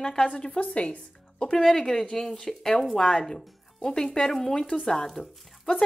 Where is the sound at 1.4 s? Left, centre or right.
Centre.